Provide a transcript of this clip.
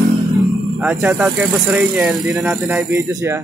At shoutout kay Boss Rainiel, di na natin na-video siya.